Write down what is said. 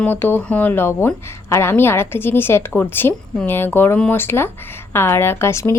মতো লবণ। আর আমি আর একটা জিনিস অ্যাড করছি, গরম মশলা আর কাশ্মীরি।